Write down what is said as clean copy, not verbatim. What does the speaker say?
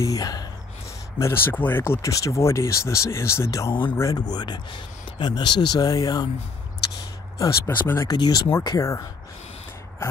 Metasequoia glyptostroboides. This is the Dawn Redwood, and this is a specimen that could use more care.